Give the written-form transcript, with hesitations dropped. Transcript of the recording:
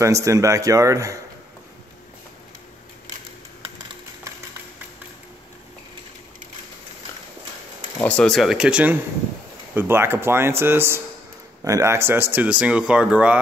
Fenced in backyard. Also, it's got the kitchen with black appliances and access to the single car garage.